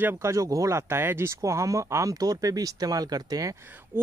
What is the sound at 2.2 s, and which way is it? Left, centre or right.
Speech, right.